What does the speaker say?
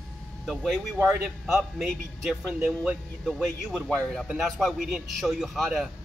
The way we wired it up may be different than the way you would wire it up, and that's why we didn't show you how to